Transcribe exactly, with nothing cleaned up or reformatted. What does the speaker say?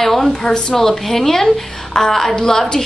Own personal opinion. Uh, I'd love to